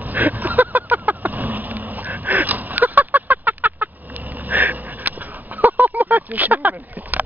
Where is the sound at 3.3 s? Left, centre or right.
Right.